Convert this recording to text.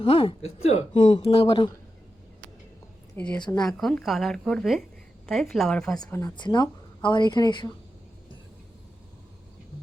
হ্যাঁ। না বানাও। এই যে সোনা এখন কালার করবে, তাই ফ্লাওয়ার ভাস বানাচ্ছে। নাও আবার এখানে এসো।